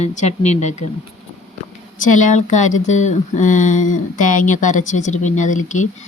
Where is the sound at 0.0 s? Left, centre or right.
Centre.